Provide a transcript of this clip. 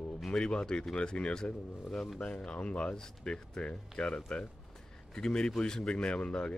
मेरी बात हुई थी मेरे सीनियर से, तो मैं बोला मैं आऊँगा आज, देखते हैं क्या रहता है, क्योंकि मेरी पोजीशन पे एक नया बंदा आ गया।